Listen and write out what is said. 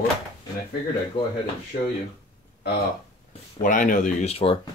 And I figured I'd go ahead and show you what I know they're used for.